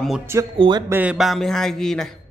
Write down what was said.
Một chiếc USB 32GB này.